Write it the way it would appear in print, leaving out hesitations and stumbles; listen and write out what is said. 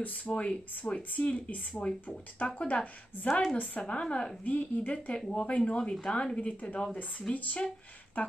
Svoj cilj i svoj put. Tako da zajedno sa vama vi idete u ovaj novi dan, vidite da ovde sviće, tako.